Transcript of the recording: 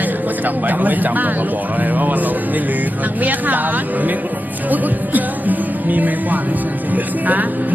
จำไว้ไม่จำหรอกเราบอกแล้วไงว่าเราไม่ลืม หนังเบียร์ค่ะ ไม่ มีไม้กวาดให้ฉันสิ ฮะ